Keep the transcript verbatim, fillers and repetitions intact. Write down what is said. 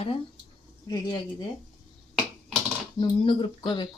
ರೆಡಿಯಾಗಿದೆ. ನುಣ್ಣಗೆ ರುಬ್ಕೋಬೇಕು.